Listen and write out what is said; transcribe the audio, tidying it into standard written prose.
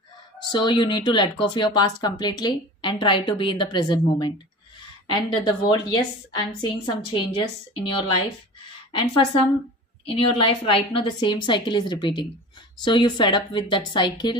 So you need to let go of your past completely and try to be in the present moment. And the World, yes, I'm seeing some changes in your life. And for some in your life right now, the same cycle is repeating. So you fed up with that cycle.